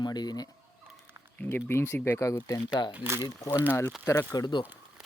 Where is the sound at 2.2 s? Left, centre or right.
Left.